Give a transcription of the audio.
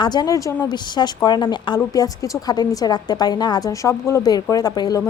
আজানের জন্য বিশ্বাস করেন আমি আলু পেঁয়াজ কিছু খাটের নিচে রাখতে পারি না। আজান সবগুলো বের করে তারপর এলোমেলো।